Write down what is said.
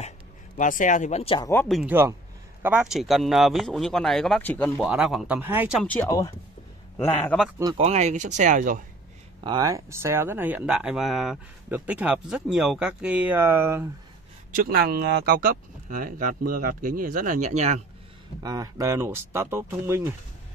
Và xe thì vẫn trả góp bình thường. Các bác chỉ cần ví dụ như con này các bác chỉ cần bỏ ra khoảng tầm 200 triệu là các bác có ngay cái chiếc xe này rồi. Đấy, xe rất là hiện đại và được tích hợp rất nhiều các cái chức năng cao cấp. Đấy, gạt mưa gạt kính thì rất là nhẹ nhàng. Đề nổ start stop thông minh này.